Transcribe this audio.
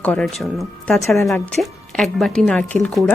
করার জন্য। তাছাড়া লাগছে এক বাটি নারকেল কোড়া।